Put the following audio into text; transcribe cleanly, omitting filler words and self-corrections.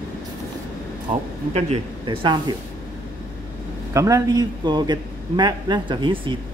好，咁跟住第三條，咁咧呢個嘅 map 咧就顯示。